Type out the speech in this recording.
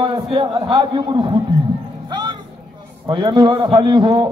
Cheikh Alhaji Umaru Fouti ko yamirore khalifa.